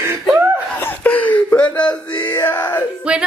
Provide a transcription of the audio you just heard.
Buenos días. Buenos